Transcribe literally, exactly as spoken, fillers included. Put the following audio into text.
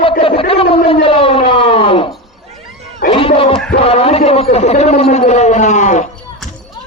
ఒక్క సెకండ్ ముందంజలో ఉన్నారు. ఐదవ స్థానానికి ఒక సెకండ్ ముందంజలో ఉన్నారు.